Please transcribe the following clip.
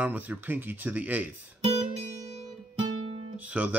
With your pinky to the eighth. So